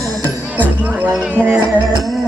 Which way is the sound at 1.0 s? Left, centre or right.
Right.